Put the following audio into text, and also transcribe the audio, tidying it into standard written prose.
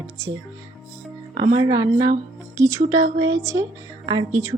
আমার রান্না কিছুটা হয়েছে আর কিছু।